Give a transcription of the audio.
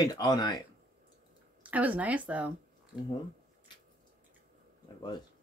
All night. It was nice though. Mm-hmm. It was.